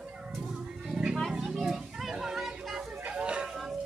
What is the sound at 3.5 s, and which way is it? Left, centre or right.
Music, centre.